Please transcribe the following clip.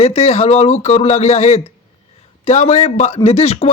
नेते हळूहळू करू लागले आहेत. त्यामुळे नितीश कुमार.